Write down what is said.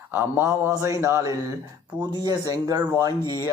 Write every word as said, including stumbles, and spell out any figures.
அமாவாசை நாளில் புதிய செங்கல் வாங்கி.